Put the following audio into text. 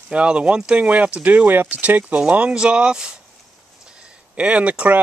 Now the one thing we have to do, we have to take the lungs off and the crab.